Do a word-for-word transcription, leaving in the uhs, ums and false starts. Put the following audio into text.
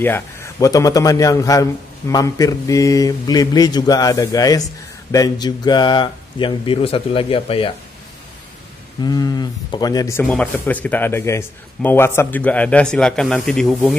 Ya, buat teman-teman yang mampir di Blibli juga ada guys. Dan juga yang biru satu lagi apa ya? Hmm, pokoknya di semua marketplace kita ada guys. Mau WhatsApp juga ada, silakan nanti dihubungi.